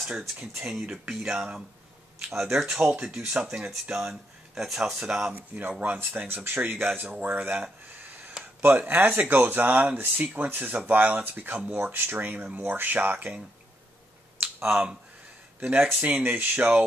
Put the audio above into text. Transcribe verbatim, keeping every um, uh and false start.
Bastards continue to beat on them. Uh, they're told to do something that's done. That's how Saddam, you know, runs things. I'm sure you guys are aware of that. But as it goes on, the sequences of violence become more extreme and more shocking. Um, the next scene they show